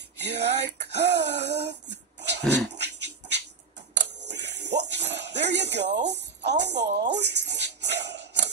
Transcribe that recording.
Here I come. Well, there you go. Almost.